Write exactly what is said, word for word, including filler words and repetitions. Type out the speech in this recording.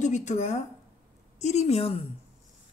비트가 일이면.